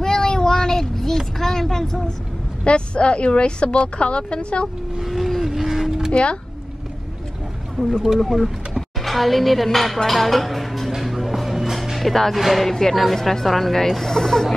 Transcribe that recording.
Really wanted these coloring pencils. That's a erasable color pencil. Yeah. Hulu hulu hulu. Ali need a nap, right, Ali? Kita lagi ada di Vietnamese restaurant, guys.